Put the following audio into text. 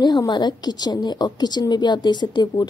ये हमारा किचन है और किचन में भी आप देख सकते हैं।